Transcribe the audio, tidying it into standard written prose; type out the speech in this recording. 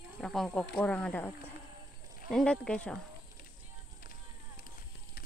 Akong kuko ra nga daot. Nindot guys oh.